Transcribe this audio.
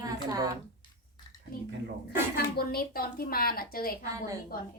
มีแผ่นรอง มีแผ่นรอง ข้างบนนี้ตอนที่มาน่ะเจอไอ้ข้างบนนี้ก่อน